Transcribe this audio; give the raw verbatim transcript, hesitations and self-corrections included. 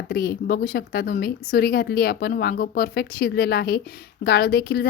आहे. बघू शकता तुम्ही, सुरी घातली आपण, वांगं परफेक्ट शिजलेलं आहे, गाळ देखील.